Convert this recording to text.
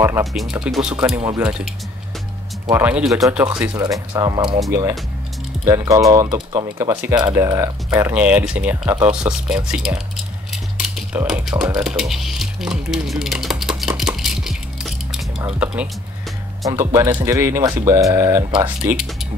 Warna pink, tapi gue suka nih mobilnya cuy. Warnanya juga cocok sih sebenarnya sama mobilnya. Dan kalau untuk Tomica pasti kan ada pernya ya di sini ya, atau suspensinya. Gitu nih, kalau lihat tuh. Oke, mantep nih. Untuk bannya sendiri ini masih ban plastik.